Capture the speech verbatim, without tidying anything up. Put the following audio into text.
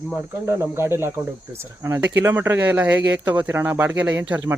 ಇದು ಮಾಡ್ಕೊಂಡು ನಮ್ಮ ಗಾಡೀಲಿ ಹಾಕೊಂಡು ಹೋಗ್ತೀವಿ ಸರ್. ಅಣ್ಣ, ಅದೇ ಕಿಲೋಮೀಟ್ರಿಗೆ ಎಲ್ಲ ಹೇಗೆ ಹೇಗೆ ತಗೋತೀರಣ್ಣ? ಬಾಡಿಗೆ ಎಲ್ಲ ಏನು ಚಾರ್ಜ್?